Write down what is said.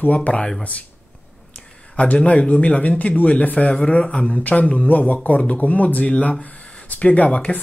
Tua privacy. A gennaio 2022 Lefebvre, annunciando un nuovo accordo con Mozilla, spiegava che